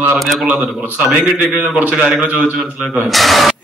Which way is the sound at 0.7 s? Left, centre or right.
Right.